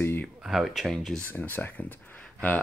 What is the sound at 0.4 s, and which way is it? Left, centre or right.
Speech, centre.